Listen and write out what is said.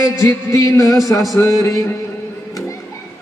जिद्दीन सासरी.